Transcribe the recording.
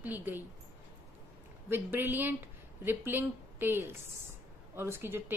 गई। With brilliant rippling tales, और उसकी जो